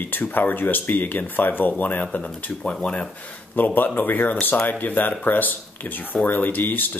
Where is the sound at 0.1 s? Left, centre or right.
Left.